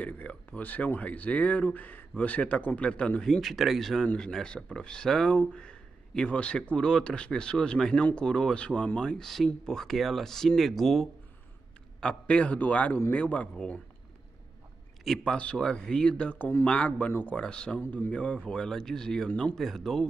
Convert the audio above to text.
Erivelto? Você é um raizeiro, você está completando 23 anos nessa profissão e você curou outras pessoas, mas não curou a sua mãe? Sim, porque ela se negou a perdoar o meu avô e passou a vida com mágoa no coração do meu avô. Ela dizia, eu não perdoo